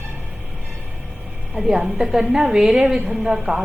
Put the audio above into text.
అది అంతకన్నా వేరే విధంగా కాదు.